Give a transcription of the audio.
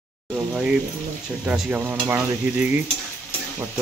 ତ ଭାଇ, ସେଟା ଆସିକି ଆପଣମାନେ ବାଣ ଦେଖେଇ ଦେଇକି।